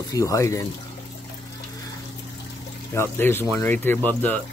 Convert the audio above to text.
A few hiding. Yep, there's one right there above the